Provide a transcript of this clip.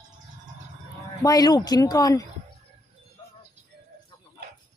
บ่ให้ลูกกินก่อน